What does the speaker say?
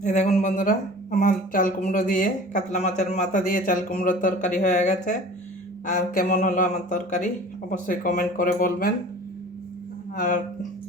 এই দেখুন বন্ধুরা, আমার চাল কুমড়ো দিয়ে কাতলা মাছের মাথা দিয়ে চাল কুমড়োর তরকারি হয়ে গেছে। আর কেমন হলো আমার তরকারি অবশ্যই কমেন্ট করে বলবেন। আর।